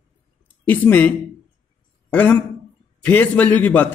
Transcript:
इसमें अगर हम फेस वैल्यू की बात